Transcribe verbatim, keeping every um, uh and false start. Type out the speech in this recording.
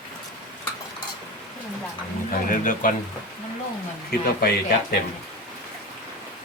ใส่เรื่อยๆก่อน มันลงมัน คิดต้องไปจัดเต็ม